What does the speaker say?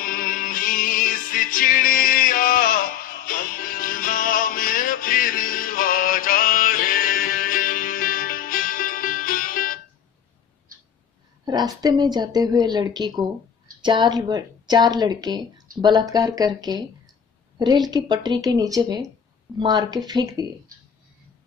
नन्ही सी चिड़िया अंगना में फिर आजा रे। रास्ते में जाते हुए लड़की को चार लड़के बलात्कार करके रेल की पटरी के नीचे में मार के फेंक दिए।